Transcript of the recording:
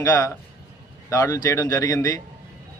దాడులు చేయడం జరిగింది.